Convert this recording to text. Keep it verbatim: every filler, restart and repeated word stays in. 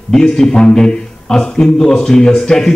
D S T funded Indo Australia Strategic.